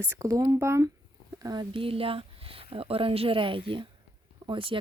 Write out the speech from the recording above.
Ось клумба біля оранжереї. Ось як.